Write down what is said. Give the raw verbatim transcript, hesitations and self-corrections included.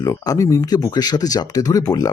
আমি মিমকে বুকের সাথে জাপটে ধরে বললাম।